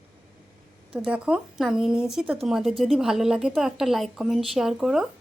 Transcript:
তো দেখো নামিয়ে নিয়েছি। তো তোমাদের যদি ভালো লাগে তো একটা like, comment, share করো।